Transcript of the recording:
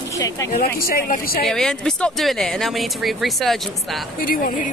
Yeah, lucky shape, lucky shape. Yeah, we stopped doing it and now we need to resurgence that. Who do you want? Who do you